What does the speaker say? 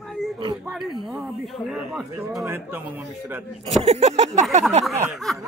Aí não pare não, a bichinha é gostosa. Quando a gente toma uma misturadinha.